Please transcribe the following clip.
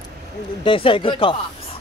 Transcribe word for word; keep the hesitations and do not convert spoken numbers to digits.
They say good, good cops. Cops.